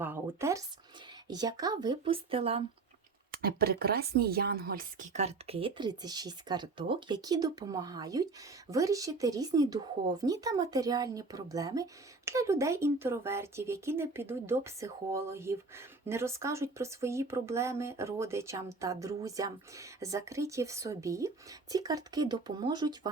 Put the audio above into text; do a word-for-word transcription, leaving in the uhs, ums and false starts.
Ваутерс, яка випустила прекрасні янгольські картки, тридцять шість карток, які допомагають вирішити різні духовні та матеріальні проблеми для людей-інтровертів, які не підуть до психологів, не розкажуть про свої проблеми родичам та друзям, закриті в собі. Ці картки допоможуть вам.